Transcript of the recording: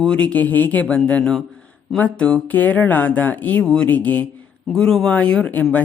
ಊರಿಗೆ ಹೇಗೆ ಬಂದನೋ ಮತ್ತು ಕೇರಳದ ಈ ಊರಿಗೆ ಗುರುವಾಯೂರ್ ಎಂಬ.